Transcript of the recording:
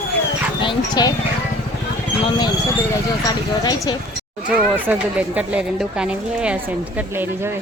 હેંગ છે. મમ્મી ને સદુભાઈ જો સાડી જોવા જાય છે. જો સદુબેન કટલેરીની દુકાને ગયા છે ને કટલેરી જોવે.